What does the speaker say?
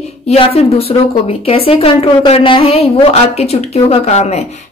या फिर दूसरों को भी। कैसे कंट्रोल करना है वो आपके चुटकियों का काम है।